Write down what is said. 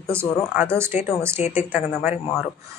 Rupees வரும். Other state உங்கள் ஸ்டேட்டுக்கு தகுந்த மாதிரி மாறும்.